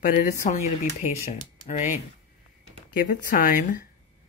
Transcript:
But it is telling you to be patient, all right? Give it time.